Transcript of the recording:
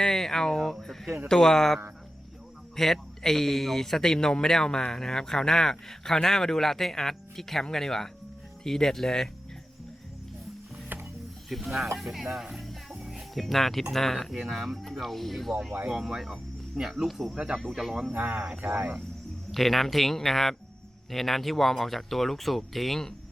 เอา ตัว เพชรไอ steam นมไม่ได้เอามานะครับคราวหน้ามาดู latte art ที่แคมป์กันดีกว่า ทีเด็ดเลย ทริปหน้าทริปหน้า ทริปหน้าทริปหน้า เทน้ำที่เรา ที่ warm ไว้ warm ไว้ออก เนี่ยลูกสูบถ้าจับดูจะร้อน อ่าใช่ เทน้ำทิ้งนะครับ เทน้ำที่ warm ออกจากตัวลูกสูบทิ้ง